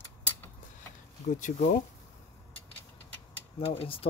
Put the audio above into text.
Good to go. Now install.